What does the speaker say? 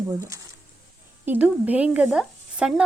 ಇದು ಭೇಂಗದ ಸಣ್ಣ.